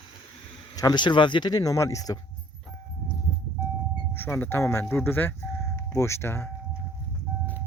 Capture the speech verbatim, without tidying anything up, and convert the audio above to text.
Çalışır vaziyette değil, normal istop. Şu anda tamamen durdu ve boşta.